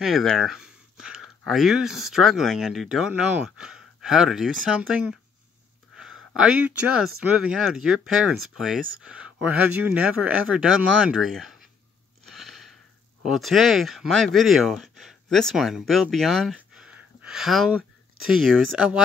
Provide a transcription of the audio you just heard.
Hey there. Are you struggling and you don't know how to do something? Are you just moving out of your parents' place, or have you never ever done laundry? Well, today, my video, this one, will be on how to use a